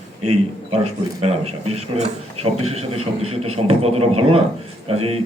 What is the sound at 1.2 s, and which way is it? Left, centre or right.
A man's voice, right.